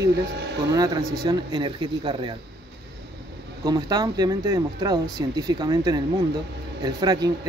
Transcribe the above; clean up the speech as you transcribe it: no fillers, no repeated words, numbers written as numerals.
Con una transición energética real. Como está ampliamente demostrado científicamente en el mundo, el fracking